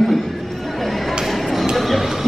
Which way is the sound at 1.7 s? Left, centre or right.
Centre.